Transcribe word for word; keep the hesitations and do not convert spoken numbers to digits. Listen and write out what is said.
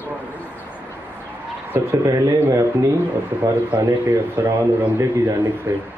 सबसे पहले मैं अपनी और सफारत खाने के अफसरान और अमले की जानिब से।